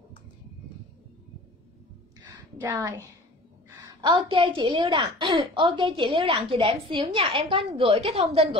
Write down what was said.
Rồi. Ok chị Liêu Đặng. Ok chị Liêu Đặng, chị để em xíu nha. Em có gửi cái thông tin của.